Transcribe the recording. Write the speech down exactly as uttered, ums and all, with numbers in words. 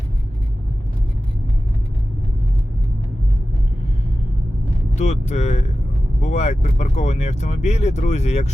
Тут е, бувають припарковані автомобілі, друзі. Якщо